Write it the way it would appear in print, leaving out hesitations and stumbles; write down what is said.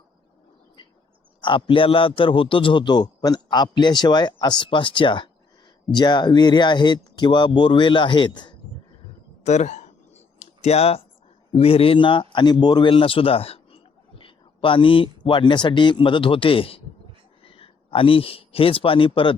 आपल्याला तर होतोच होतो, पण आपल्याशिवाय आसपासच्या ज्या विहिरी आहेत किंवा बोरवेल आहेत, तर त्या विहिरींना आणि बोरवेलनासुद्धा पाणी वाढण्यासाठी मदत होते आणि हेच पाणी परत.